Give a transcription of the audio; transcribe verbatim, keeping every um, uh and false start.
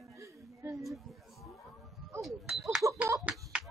Oh.